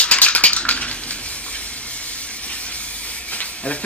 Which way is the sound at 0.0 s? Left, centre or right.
Left.